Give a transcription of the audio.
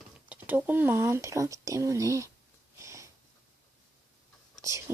조금만 필요하기 때문에 지금.